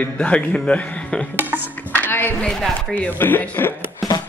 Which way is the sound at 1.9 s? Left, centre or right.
Left.